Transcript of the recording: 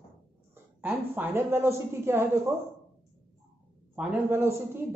And final velocity क्या है? देखो, final velocity.